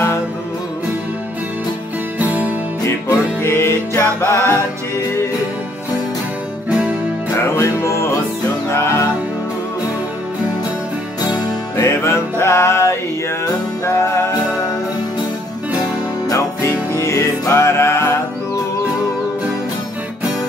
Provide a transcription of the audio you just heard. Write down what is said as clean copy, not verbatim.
E por que te abates tão emocionado? Levanta e anda, não fique parado.